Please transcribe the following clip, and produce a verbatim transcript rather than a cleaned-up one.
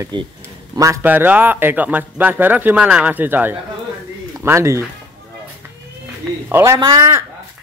Iki. Mas Barok, eh kok Mas Mas Barok gimana, Mas Dicoy? Mandi. Oleh, Mak.